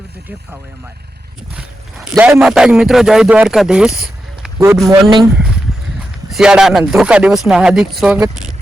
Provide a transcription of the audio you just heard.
બધું ઢેફા હોય અમારે. જય માતાજી મિત્રો, જય દ્વારકાધીશ, ગુડ મોર્નિંગ. શિયાળાના ધોકા દિવસના હાર્દિક સ્વાગત.